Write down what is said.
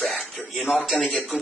Factor. You're not going to get good.